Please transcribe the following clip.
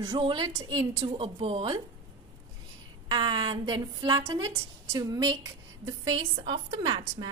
Roll it into a ball and then flatten it to make the face of the Madman.